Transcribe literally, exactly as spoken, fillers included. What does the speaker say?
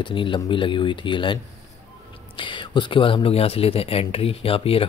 इतनी लंबी लगी हुई थी ये लाइन। उसके बाद हम लोग यहाँ से लेते हैं एंट्री। यहाँ पे ये।